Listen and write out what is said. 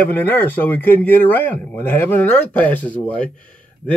Heaven and earth, so we couldn't get around him. When the heaven and earth passes away, then